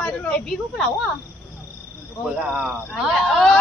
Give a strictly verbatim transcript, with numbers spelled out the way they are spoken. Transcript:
Eh, biru pun lawa. Lupa lah. Oh.